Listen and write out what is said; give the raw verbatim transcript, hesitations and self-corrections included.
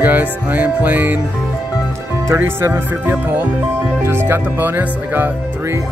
Guys, I am playing thirty-seven fifty at Paul. I just got the bonus. I got three.